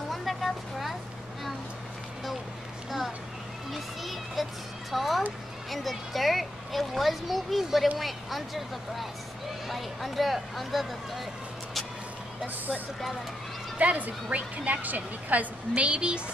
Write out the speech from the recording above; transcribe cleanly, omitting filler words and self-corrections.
The one that got grass, you see it's tall, and the dirt, it was moving, but it went under the grass, like under the dirt that's put together. That is a great connection because maybe